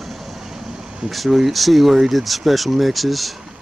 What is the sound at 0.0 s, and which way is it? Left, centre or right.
Vehicle, centre.